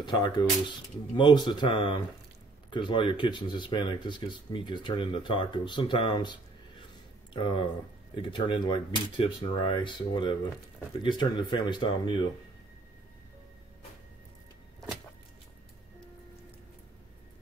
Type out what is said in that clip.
Tacos most of the time, because a lot of your kitchen's Hispanic, this meat gets turned into tacos. Sometimes it could turn into like beef tips and rice or whatever. But it gets turned into a family style meal.